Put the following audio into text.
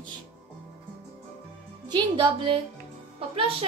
Dzień dobry. Poproszę.